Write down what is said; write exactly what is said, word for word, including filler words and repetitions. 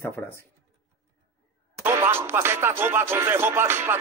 Esta frase. Copa, pasa esta copa, consejo pa' ti, pa'